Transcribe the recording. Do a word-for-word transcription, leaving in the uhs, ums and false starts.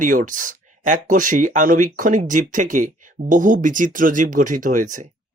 Eukaryotes এককোষী আণুবীক্ষণিক জীব থেকে বহু বিচিত্র জীব গঠিত হয়েছে।